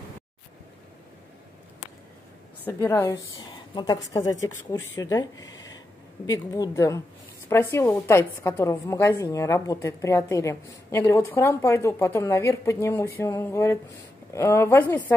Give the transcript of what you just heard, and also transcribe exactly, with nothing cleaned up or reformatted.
Собираюсь, ну так сказать, экскурсию, да, Биг Будда. Спросила у тайца, который в магазине работает при отеле. Я говорю, вот в храм пойду, потом наверх поднимусь. Он говорит, возьми с собой.